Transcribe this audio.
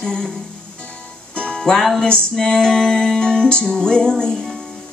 While listening to Willie.